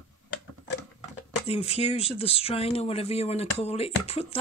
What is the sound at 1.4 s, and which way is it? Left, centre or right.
Speech, centre.